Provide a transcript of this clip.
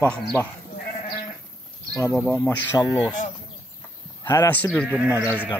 Baxın, baxın. Baba, baba, maşallah olsun. Hərəsi bir durnadır əziz qardaş.